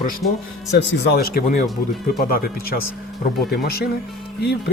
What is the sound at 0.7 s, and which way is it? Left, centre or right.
Speech, left.